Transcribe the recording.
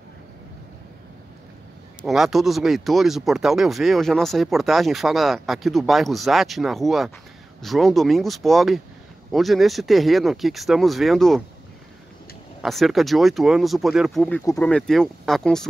Olá a todos os leitores do Portal Leuvê. Hoje a nossa reportagem fala aqui do bairro Zatti, na rua João Domingos Poli, onde neste terreno aqui que estamos vendo, há cerca de 8 anos, o poder público prometeu a construção.